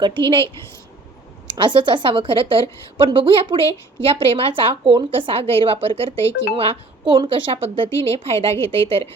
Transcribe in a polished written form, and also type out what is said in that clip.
कठीण आहे. असंच असावं खरं तर. पण बघूया पुढे या प्रेमाचा कोण कसा गैरवापर करतंय किंवा कोण कशा पद्धतीने फायदा घेतंय तर.